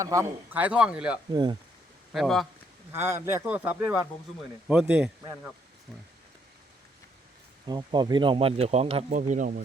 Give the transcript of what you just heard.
านผมขายทองอยู่แล้ว เออ แม่นบ่หาแลกโทรศัพท์ได้บ้านผมซุมื้อนี่ โอ้ติ แม่นครับ เอาพ่อพี่น้องบ้านเจ้าของคักบ่พี่น้อง